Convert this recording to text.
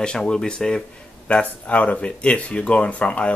Will be saved. That's out of it if you're going from